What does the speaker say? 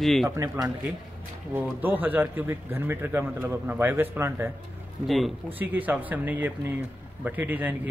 अपने प्लांट की, वो 2000 क्यूबिक घन मीटर का मतलब अपना बायोगैस प्लांट है जी। उसी के हिसाब से हमने ये अपनी भट्टी डिजाइन की।